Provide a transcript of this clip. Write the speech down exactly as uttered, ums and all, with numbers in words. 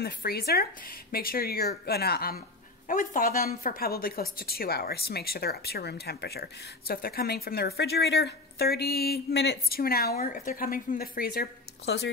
The freezer, make sure you're gonna, um, I would thaw them for probably close to two hours to make sure they're up to room temperature. So if they're coming from the refrigerator, thirty minutes to an hour. If they're coming from the freezer, closer.